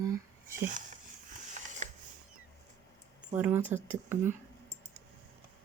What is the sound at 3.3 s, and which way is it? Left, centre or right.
Speech, centre.